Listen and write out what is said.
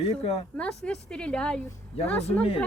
Нас не стріляють. Я нас розумію.